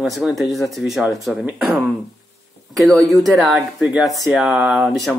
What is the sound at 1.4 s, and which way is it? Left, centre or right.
Speech, centre.